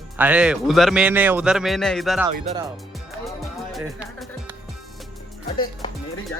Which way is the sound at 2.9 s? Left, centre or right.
Centre.